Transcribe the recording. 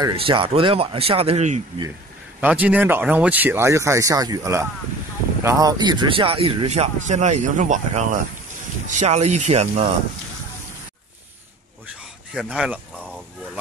开始下，昨天晚上下的是雨，然后今天早上我起来就开始下雪了，然后一直下一直下，现在已经是晚上了，下了一天呢。我操，天太冷了，我。